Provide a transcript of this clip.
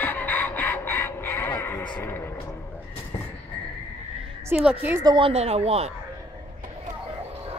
I like the incinerator one better. See, look, he's the one that I want.